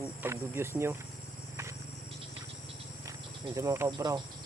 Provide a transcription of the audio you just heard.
Pag-views nyo. Yun sa mga kaobra.